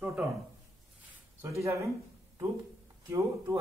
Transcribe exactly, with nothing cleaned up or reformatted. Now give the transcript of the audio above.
Proton. So it is having two Q two.